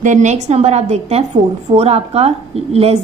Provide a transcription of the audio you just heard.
Then next number आप देखते हैं 4, 4 आपका लेस।